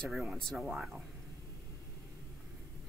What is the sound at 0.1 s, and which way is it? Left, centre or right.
Speech, centre.